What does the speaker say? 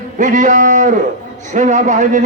BDR সেনাবাহিনীর।